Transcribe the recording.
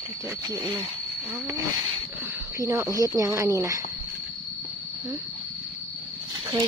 ເຈົ້າກິນມາ อ๋อ พี่น้อง เห็ดหยังอันนี้นะ เคย